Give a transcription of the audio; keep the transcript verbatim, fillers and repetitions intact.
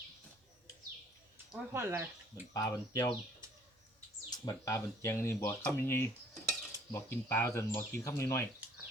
โอ้ยฮ้อนเลย บันปลาบันเจียว บันปลาบันเจียงนี่บอกคำยังไง บอกกินปลาแต่บอกกินคำน้อย